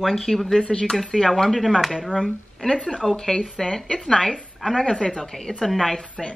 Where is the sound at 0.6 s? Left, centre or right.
Left.